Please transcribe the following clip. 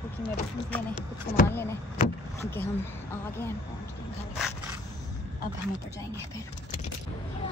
की मेडिसिन लेने, कुछ सामान लेने, क्योंकि हम आ गए हैं, पहुँच गए घर। अब हम ऊपर जाएंगे फिर।